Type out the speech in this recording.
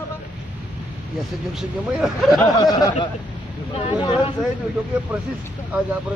Ya senyum-senyum aja. Kebetulan saya duduknya persis agak.